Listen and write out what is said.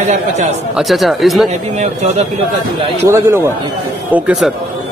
1050। अच्छा, इसमें हैवी में 14 किलो का चूल्हा है। 14 किलो का। Okay sir.